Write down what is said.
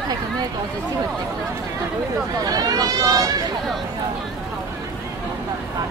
睇緊咩個，我就知佢。